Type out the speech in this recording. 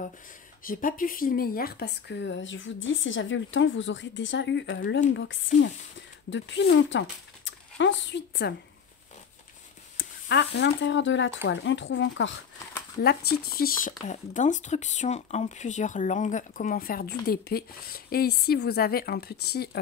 J'ai pas pu filmer hier parce que je vous dis, si j'avais eu le temps, vous aurez déjà eu l'unboxing depuis longtemps. Ensuite, à l'intérieur de la toile, on trouve encore la petite fiche d'instruction en plusieurs langues, comment faire du DP. Et ici, vous avez un petit